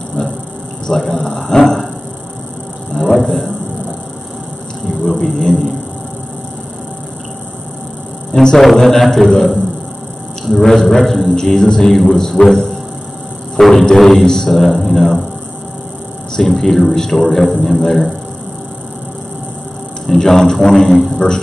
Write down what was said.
But it's like, aha, I like that. He will be in you. And so then after the resurrection of Jesus, he was with 40 days, seeing Peter restored, helping him there. In John 20, verse